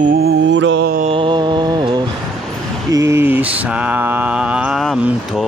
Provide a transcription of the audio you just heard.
Puro y santo.